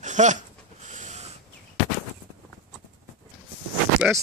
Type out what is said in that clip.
That's